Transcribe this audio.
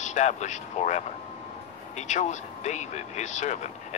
Established forever. He chose David, his servant,